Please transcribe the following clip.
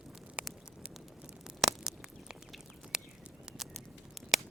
(no speech)